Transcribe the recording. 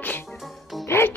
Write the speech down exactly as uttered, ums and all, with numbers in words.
That.